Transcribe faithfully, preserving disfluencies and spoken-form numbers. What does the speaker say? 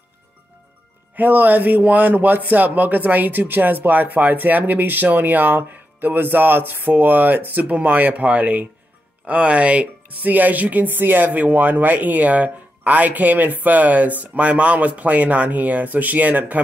Hello everyone, what's up? Welcome to my YouTube channel, Blackfire. Today I'm gonna be showing y'all the results for Super Mario Party. Alright, see, as you can see everyone, right here, I came in first. My mom was playing on here, so she ended up coming.